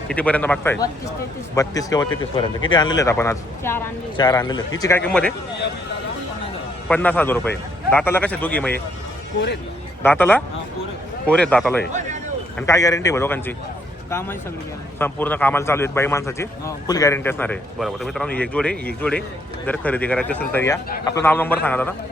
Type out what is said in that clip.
कितीपर्यंत मागताय? 32-33. 32 किंवा 33 पर्यंत. किती आणलेले आहेत आपण आज? चार आणले. चार आणलेले आहेत. हिची काय किंमत आहे? 50,000 रुपये. दाताला कसे दोघी मग? दाताला कोरे आहेत दाताला आहे. आणि काय गॅरंटी आहे दोघांची? कामाची सगळी गॅरंटी. संपूर्ण कामाला चालू आहेत. बाई माणसाची फुल गॅरंटी असणार आहे. बरोबर. तर मित्रांनो, एक जोडे, एक जोडे जर खरेदी करायची असेल तर या. आपलं नाव, नंबर सांगा दादा.